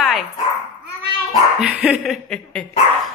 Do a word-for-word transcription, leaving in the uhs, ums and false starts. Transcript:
Bye. Bye.